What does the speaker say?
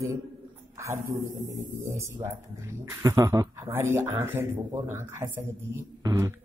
हाथ जोड़ के मैंने कही ऐसी बात नहीं है, हमारी आंखें धोखो ना खा सकती हैं।